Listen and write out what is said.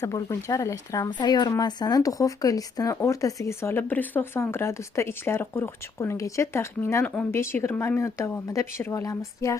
Bo'lguncha aralashtiramiz. Tayyor massani duxovka listini o'rtasiga solib, 190 gradusda ichlari quruq chiqqunigacha taxminan 15-20 minut davomida pishirib olamiz.